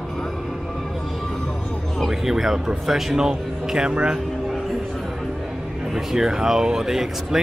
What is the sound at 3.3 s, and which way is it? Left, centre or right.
Speech, centre.